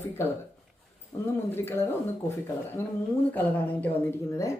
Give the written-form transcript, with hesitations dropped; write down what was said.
Colour, ഒന്ന് മുന്തിരി colour, ഒന്ന് കോഫി കളർ, അങ്ങനെ 3 കളറാണ് അതിന്റെ വന്നിരിക്കുന്നത്.